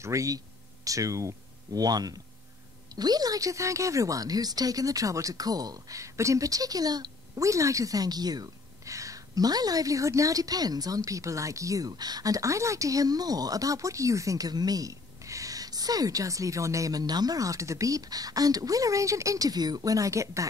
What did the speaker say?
3, 2, 1. We'd like to thank everyone who's taken the trouble to call, but in particular, we'd like to thank you. My livelihood now depends on people like you, and I'd like to hear more about what you think of me. So just leave your name and number after the beep, and we'll arrange an interview when I get back.